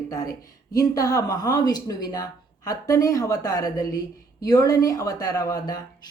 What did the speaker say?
ಇಂತಹ ಮಹಾವಿಷ್ಣುವಿನ 10ನೇ ಅವತಾರದಲ್ಲಿ 7ನೇ ಅವತಾರವಾದ.